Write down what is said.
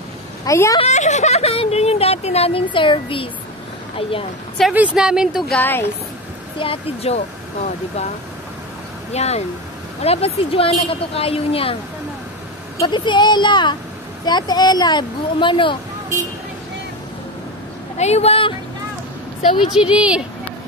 Ayan! Doon yung dati naming service. Ayan. Service namin to, guys. Si Ate Jo. Oh, di ba? Yan. Wala pa si Joanna katukayo niya. Pati si Ella. Si Ate Ella, umano. Aywa. Sa WGD.